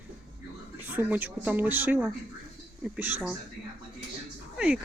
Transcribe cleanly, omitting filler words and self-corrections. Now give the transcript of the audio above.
Сумочку там лишила і пішла. А і